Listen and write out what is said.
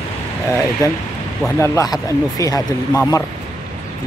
إذن وهنا نلاحظ أنه في هذا الممر.